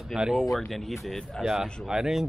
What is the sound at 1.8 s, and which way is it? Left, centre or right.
Speech, centre.